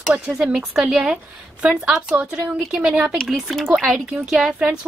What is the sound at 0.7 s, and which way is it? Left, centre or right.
A woman's voice, centre.